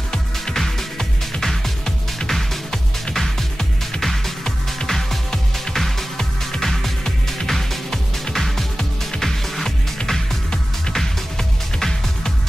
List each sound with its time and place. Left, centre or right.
0.6 s music: centre